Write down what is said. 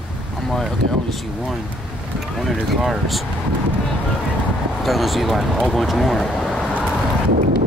I'm like, okay, I only see one of the cars. I thought I was gonna see like a whole bunch more.